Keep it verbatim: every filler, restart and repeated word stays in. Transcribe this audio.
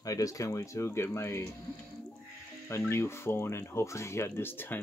I just can't wait to get my a new phone, and hopefully at this time.